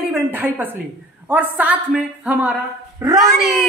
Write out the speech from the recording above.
बहन ढाई पसली और साथ में हमारा रानी।